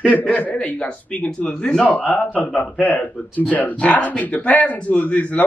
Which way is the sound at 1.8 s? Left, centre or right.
Left.